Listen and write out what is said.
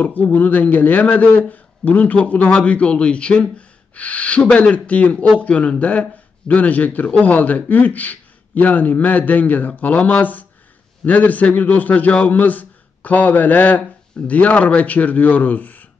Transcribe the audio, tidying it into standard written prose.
Torku bunu dengeleyemedi. Bunun torku daha büyük olduğu için şu belirttiğim ok yönünde dönecektir. O halde 3 yani M dengede kalamaz. Nedir sevgili dostlar cevabımız? K ve L Diyarbakır diyoruz.